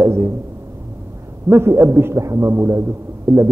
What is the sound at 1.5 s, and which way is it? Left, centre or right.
A man's voice, right.